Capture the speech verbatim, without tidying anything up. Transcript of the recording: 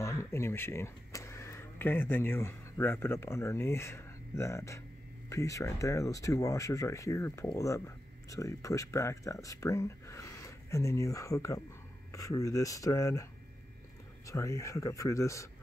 On any machine. Okay, then you wrap it up underneath that piece right there, those two washers right here, pull it up so you push back that spring, and then you hook up through this thread, sorry, you hook up through this.